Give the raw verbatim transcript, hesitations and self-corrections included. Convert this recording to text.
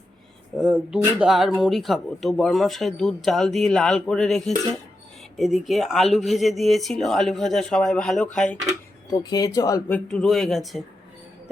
দুধ আর মুড়ি খাবো। তো বরমশাই দুধ জাল দিয়ে লাল করে রেখেছে, এদিকে আলু ভেজে দিয়েছিল, আলু ভাজা সবাই ভালো খায়, তো খেয়েছে, অল্প একটু রয়ে গেছে।